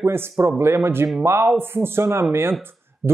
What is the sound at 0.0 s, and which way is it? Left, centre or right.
Speech, right.